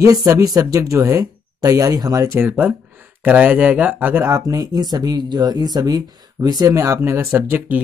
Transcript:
ये सभी सब्जेक्ट जो है तैयारी हमारे चैनल पर कराया जाएगा। अगर आपने इन सभी विषय में आपने अगर सब्जेक्ट